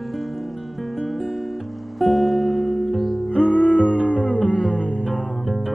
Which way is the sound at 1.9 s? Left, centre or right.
Centre.